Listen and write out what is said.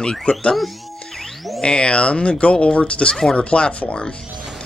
Equip them. And go over to this corner platform.